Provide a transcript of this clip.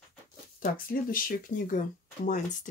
Так, следующая книга Майн.